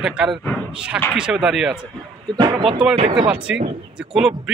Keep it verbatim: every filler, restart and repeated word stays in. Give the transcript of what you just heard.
এটা কারের সাক্ষী হিসেবে দাঁড়িয়ে আছে। কিন্তু আমরা বর্তমানে দেখতে পাচ্ছি যে কোনো।